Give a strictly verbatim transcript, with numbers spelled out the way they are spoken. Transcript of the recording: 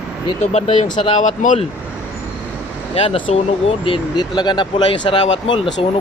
Dito banda yung Sarawat Mall. Yan, nasunog oh. Di, di talaga napula yung Sarawat Mall. Nasunog.